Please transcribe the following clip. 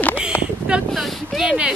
Toc, toc, ¿quién es?